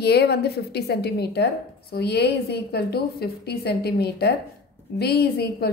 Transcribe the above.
A வந்து 50 centimetre. So A is equal to 50 centimetre, B is equal